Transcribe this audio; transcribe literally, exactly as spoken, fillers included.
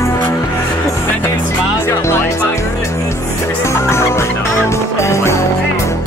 That dude smiled. He's got lights under it. Oh wait, no.